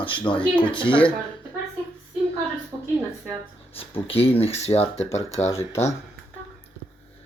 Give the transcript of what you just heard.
Смачної куті. Спокійних тепер кажуть. Тепер всім кажуть спокійних свят. Спокійних свят тепер кажуть, так? Так.